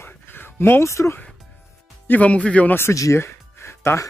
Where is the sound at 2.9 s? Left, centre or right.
Left.